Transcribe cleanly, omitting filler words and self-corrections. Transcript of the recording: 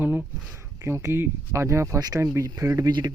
تہانوں، کیونکہ اج میں first time field visit.